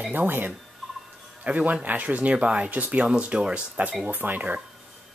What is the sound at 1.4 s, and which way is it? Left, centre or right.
Speech, right.